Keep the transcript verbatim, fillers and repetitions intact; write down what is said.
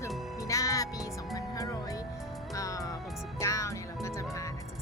ปีหน้าปี สองพันห้าร้อยหกสิบเก้า เนี่ยเราก็จะพานักศึก